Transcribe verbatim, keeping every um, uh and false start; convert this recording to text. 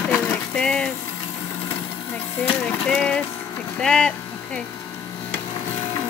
Like this, like this, like this, like that. Okay.